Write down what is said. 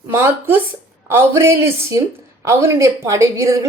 Marcus அவுரேலியஸும் அவனுடைய படை வீரர்களும்.